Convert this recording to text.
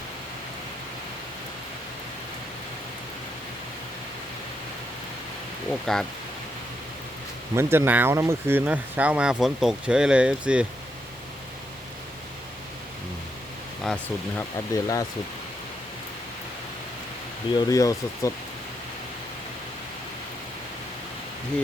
โอกาส เหมือนจะหนาวนะเมื่อคืนนะ เช้ามาฝนตกเฉยเลย FC ล่าสุดนะครับ อัปเดตล่าสุด เรียวๆ สดๆ ที่